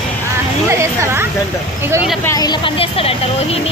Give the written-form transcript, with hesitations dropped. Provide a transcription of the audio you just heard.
ఇలా చేస్తావా? ఇగో ఇలా పని చేస్తాడంట రోహిణి.